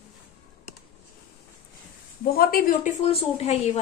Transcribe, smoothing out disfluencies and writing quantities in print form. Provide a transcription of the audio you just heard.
बहुत ही beautiful suit है ये।